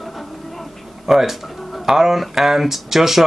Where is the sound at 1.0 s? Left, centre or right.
Centre.